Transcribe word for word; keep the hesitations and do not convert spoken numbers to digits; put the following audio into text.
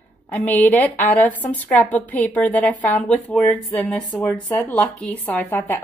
I made it out of some scrapbook paper that I found with words, and this word said lucky, so I thought that